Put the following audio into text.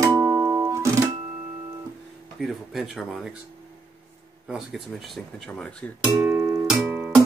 Beautiful pinch harmonics. You can also get some interesting pinch harmonics here.